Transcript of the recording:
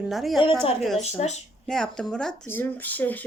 Evet arkadaşlar. Ne yaptın Murat? Bizim şehri.